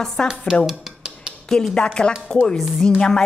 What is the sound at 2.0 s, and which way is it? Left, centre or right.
A woman's voice, centre.